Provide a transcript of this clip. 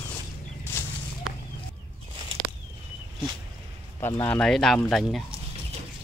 ប៉ុន្តែណៃដើមដេញ។